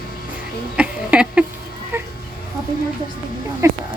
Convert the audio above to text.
Happy Mother's Day din sa.